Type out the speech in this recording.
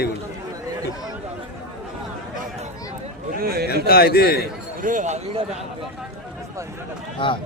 ఎంత ఇది?